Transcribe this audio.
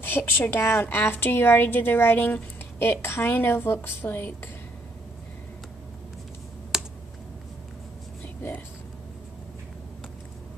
Picture down after you already did the writing, it kind of looks like this.